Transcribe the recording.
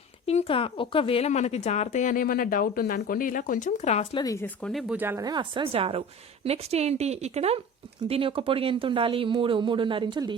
ఇంకా ఒకవేళ మనకి జారుతాయి అని ఏమైనా డౌట్ ఉందనుకోండి, ఇలా కొంచెం క్రాస్లో తీసేసుకోండి, భుజాలు అనేవి అస్సలు జారవు. నెక్స్ట్ ఏంటి, ఇక్కడ దీని యొక్క పొడుగు ఎంత ఉండాలి, 3-3.5 ఇంచులు.